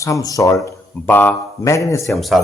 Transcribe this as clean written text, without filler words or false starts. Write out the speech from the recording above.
Salt বা magnesium.